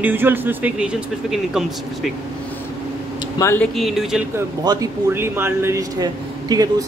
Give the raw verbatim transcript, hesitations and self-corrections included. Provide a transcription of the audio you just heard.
Individual specific, region specific, income specific. मान ले कि इंडिविजुअल बहुत ही पुअरली मालनरिश्ड है, ठीक है, तो।